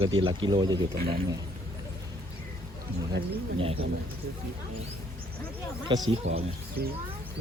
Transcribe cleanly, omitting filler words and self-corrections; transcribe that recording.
กติหลักกิโลจะอยู่ตรงนั้นไง นี่ครับใหญ่ครับ ก็สีขอไง